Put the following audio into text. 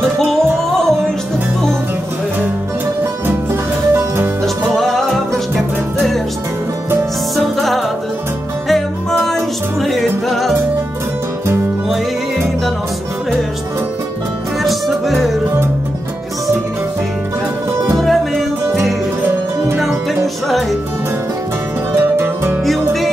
Depois de tudo morrer, das palavras que aprendeste, saudade é a mais bonita. Como ainda não sofreste, queres saber o que significa? Para mentir não tenho jeito. E um dia.